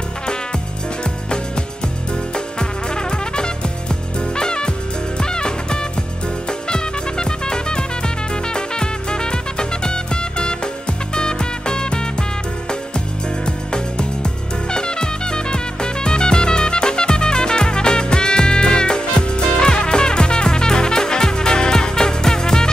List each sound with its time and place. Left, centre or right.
2.3 s music: left
13.5 s music: left